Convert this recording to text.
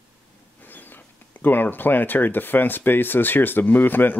Going over planetary defense bases. Here's the movement.